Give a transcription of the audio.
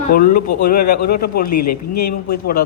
ഒരു വട്ടം പൊള്ളിയില്ലേ, പിന്നെ കഴിയുമ്പോൾ പോയി തൊടാൻ.